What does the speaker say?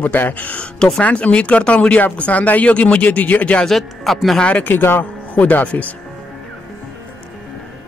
बताया। तो फ्रेंड्स, उम्मीद करता हूँ वीडियो आपको पसंद आई होगी। मुझे दीजिए इजाज़त, अपना ख्याल रखिएगा, खुदा हाफिज़।